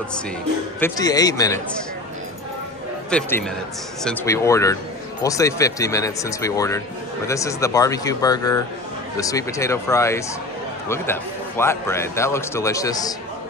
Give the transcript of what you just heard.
Let's see, 58 minutes. 50 minutes since we ordered. We'll say 50 minutes since we ordered. But this is the barbecue burger, the sweet potato fries. Look at that flatbread. That looks delicious.